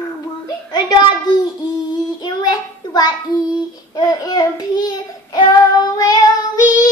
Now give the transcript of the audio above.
Doggy E, Y E, M P L L.